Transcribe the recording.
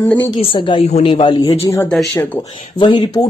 नंदनी की सगाई होने वाली है। जी हां दर्शकों, वही रिपोर्ट।